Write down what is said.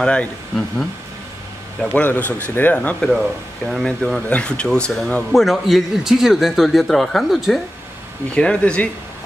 Aire. De acuerdo al uso que se le da, ¿no? Pero generalmente uno le da mucho uso a la notebook. Bueno, ¿y el chiche lo tenés todo el día trabajando, che? Y generalmente sí.